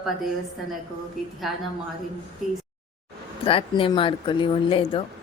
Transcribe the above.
ದೇವಸ್ಥಾನಕ್ಕೆ ಹೋಗಿ ಧ್ಯಾನ ಮಾಡಿ ಮುಟ್ಟಿ ಪ್ರಾರ್ಥನೆ ಮಾಡ್ಕೊಳ್ಳಿ, ಒಳ್ಳೆಯದು.